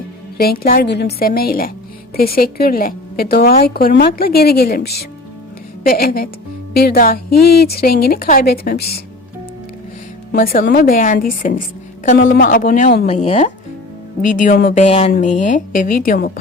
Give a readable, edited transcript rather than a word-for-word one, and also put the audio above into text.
Renkler gülümsemeyle, teşekkürle ve doğayı korumakla geri gelirmiş. Ve evet, bir daha hiç rengini kaybetmemiş. Masalımı beğendiyseniz kanalıma abone olmayı, videomu beğenmeyi ve videomu